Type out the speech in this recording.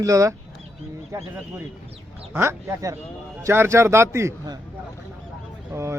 दादा? हा, चार चार दाती.